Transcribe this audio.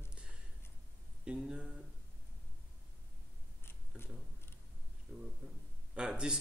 Une. Attends, je le vois pas. Ah, 10.